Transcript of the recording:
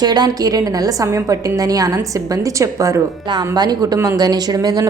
చేయడానికి 2 నెలల సమయం పట్టిందని అనంత్ సిబ్బంది చెప్పారు. అలా అంబానీ కుటుంబం గణేశుడి మీద ఉన్న